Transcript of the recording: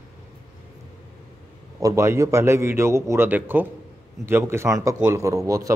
और भाइयों पहले वीडियो को पूरा देखो, जब किसान पर कॉल करो। व्हाट्सएप।